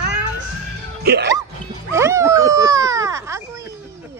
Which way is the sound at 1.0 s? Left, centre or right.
Right.